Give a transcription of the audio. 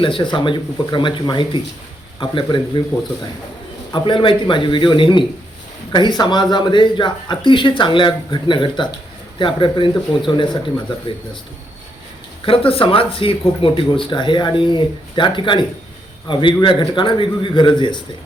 अशा सामाजिक उपक्रमाची माहिती आपल्यापर्यंत मी पोहोचत आहे. आपल्याला माहिती, माझे व्हिडिओ नेहमी काही समाजामध्ये ज्या अतिशय चांगल्या घटना घडतात त्या आपल्यापर्यंत पोहोचवण्यासाठी माझा प्रयत्न असतो. खरं तर समाज ही खूप मोठी गोष्ट आहे आणि त्या ठिकाणी वेगवेगळ्या घटकांना वेगवेगळी गरजही असते.